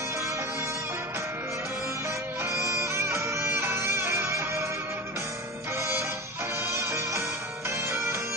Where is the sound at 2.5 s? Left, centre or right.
Right.